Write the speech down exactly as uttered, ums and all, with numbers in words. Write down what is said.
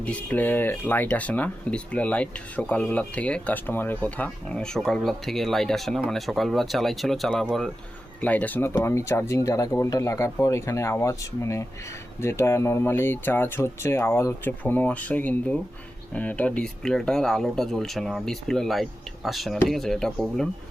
Display light আসে না। Display light সকালবেলার থেকে, কাস্টমারের কথা, সকালবেলার থেকে লাইট আসে না, মানে সকালবেলা চালাইছিল, চালার পর লাইট আসে না। তো আমি চার্জিং ডাটা কেবলটা লাগার পর এখানে আওয়াজ, মানে যেটা নর্মালি চার্জ হচ্ছে, আওয়াজ হচ্ছে, ফোনও আসছে, কিন্তু এটা ডিসপ্লেটার আলোটা জ্বলছে না, ডিসপ্লে লাইট আসছে না, ঠিক আছে? এটা প্রবলেম।